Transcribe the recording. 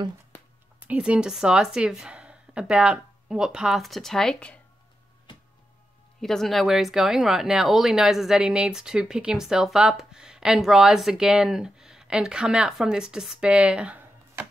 He's indecisive about what path to take. He doesn't know where he's going right now. All he knows is that he needs to pick himself up and rise again and come out from this despair.